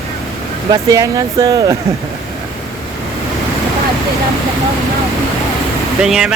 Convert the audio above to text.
บ่เสียเงินซื้อ เป็นไง